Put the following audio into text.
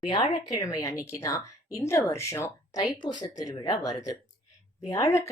வியாழக்கிழமை அன்னைக்கு தான் இந்த வருஷம் தைப்பூச திருவிழா வருது.